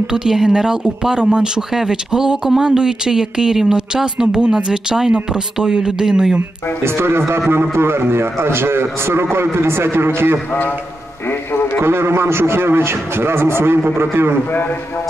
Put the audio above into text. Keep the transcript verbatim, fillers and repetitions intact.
Тут є генерал УПА Роман Шухевич, головокомандуючий, який рівночасно був надзвичайно простою людиною. Історія здатна на повернення, адже сорокові-п'ятдесяті роки, коли Роман Шухевич разом зі своїм побратимом